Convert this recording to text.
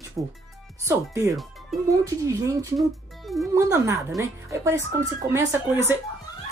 Tipo, solteiro, um monte de gente não manda nada, né? Aí parece que quando você começa a conhecer...